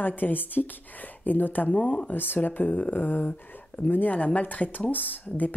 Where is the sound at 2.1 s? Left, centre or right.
Left.